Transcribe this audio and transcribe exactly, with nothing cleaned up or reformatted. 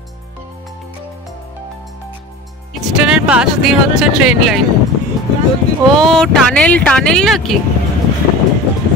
ট্রেনের পাশ দিয়ে হচ্ছে ট্রেন লাইন। ও টানেল, টানেল নাকি?